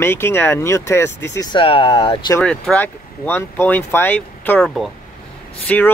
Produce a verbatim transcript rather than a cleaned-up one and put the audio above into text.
Making a new test. This is a Chevrolet Trax one point five turbo, zero.